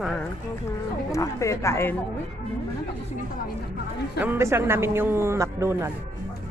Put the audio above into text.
Okay, kain. Ang lang namin yung McDonald's.